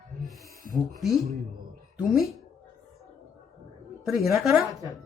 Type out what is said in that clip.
ভক্তি, তুমি, তাহলে এরা কারা?